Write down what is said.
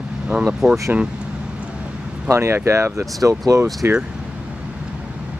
On the portion of Pontiac Ave that's still closed here.